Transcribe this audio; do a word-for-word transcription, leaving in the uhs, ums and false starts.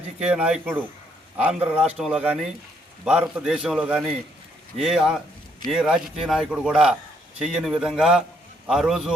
రాజకీయ నాయకుడు ఆంధ్ర రాష్ట్రంలో కానీ భారతదేశంలో కానీ ఏ ఏ రాజకీయ నాయకుడు కూడా చెయ్యని విధంగా ఆ రోజు.